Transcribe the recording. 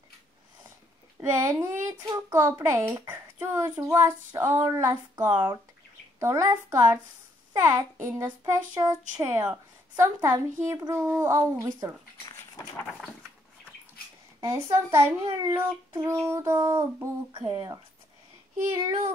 When he took a break, George watched a lifeguard. The lifeguard sat in the special chair. Sometimes he blew a whistle. And sometimes he looked through the bulkhead. He looked.